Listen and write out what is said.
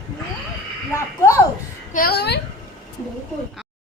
রাক্ষস। খেয়ে তুমি?